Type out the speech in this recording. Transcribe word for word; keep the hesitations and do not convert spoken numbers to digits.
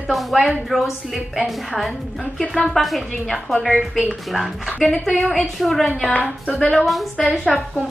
Itong Wild Rose Lip and Hand. Ang cute ng packaging niya, color pink lang. Ganito yung itsura niya. So, dalawang style siya kung